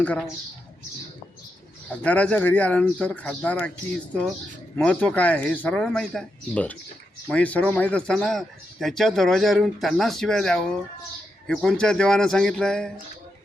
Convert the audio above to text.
करावं. खासदाराच्या घरी आल्यानंतर खासदारकीचं महत्त्व काय आहे हे सर्वांना माहीत आहे. मग हे सर्व माहीत असताना त्याच्या दरवाजावर येऊन त्यांनाच शिव्या द्यावं, हे कोणत्या देवानं सांगितलं आहे?